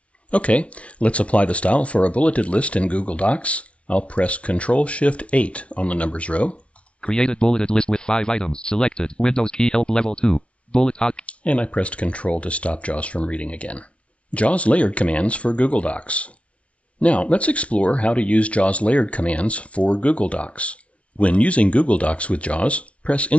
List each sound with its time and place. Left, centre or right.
0.3 s speech: left
11.2 s speech: left